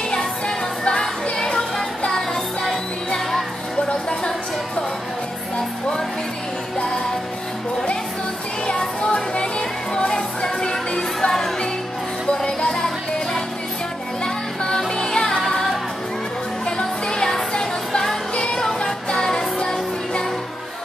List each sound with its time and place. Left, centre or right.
0.8 s music: left
8.6 s music: left
12.4 s music: left
14.2 s music: centre
16.6 s music: centre